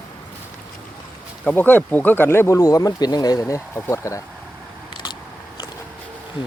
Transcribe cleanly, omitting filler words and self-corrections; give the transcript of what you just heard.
ก็บ่เคยปลูกคือกันเลยบ่รู้ว่ามันเป็นจั่งใดซั้นนี่ข้าวโพดก็ได้